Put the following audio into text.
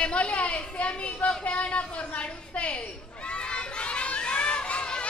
Démosle a este amigo que van a formar ustedes.